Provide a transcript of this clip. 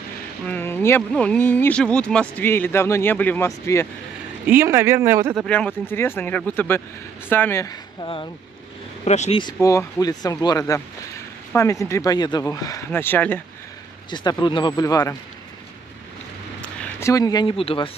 Не живут в Москве или давно не были в Москве. Им, наверное, вот это прям вот интересно, они как будто бы сами прошлись по улицам города. Памятник Грибоедову в начале Чистопрудного бульвара. Сегодня я не буду вас